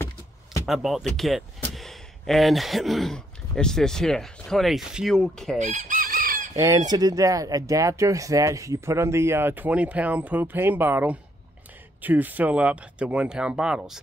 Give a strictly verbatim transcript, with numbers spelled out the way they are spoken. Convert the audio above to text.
I bought the kit, and it's this here. It's called a fuel keg, and it's an adapter that you put on the uh, twenty pound propane bottle to fill up the one pound bottles.